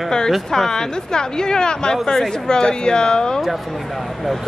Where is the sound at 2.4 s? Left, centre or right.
Left.